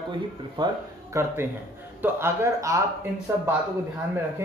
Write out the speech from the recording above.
को ही प्रेफर करते हैं। तो अगर आप इन सब बातों को ध्यान में रखें।